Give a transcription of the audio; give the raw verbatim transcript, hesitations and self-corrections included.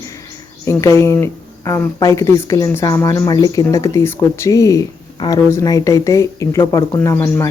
ఇంకా పైకి తీసుకెళ్ళిన సామాను మళ్ళీ కిందకి తీసుకొచ్చి ఆ రోజు నైట్ అయితే ఇంట్లో పడుకున్నామన్నమాట.